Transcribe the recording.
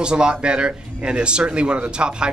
A lot better, and is certainly one of the top high